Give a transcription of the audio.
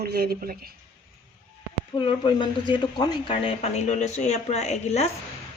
উলিয়াই দিব লাগে। ফুলৰ পৰিমাণটো যিহেতু কম, সেইকাৰণে পানী লৈ লৈছোঁ। এয়া পূৰা এগিলাচ।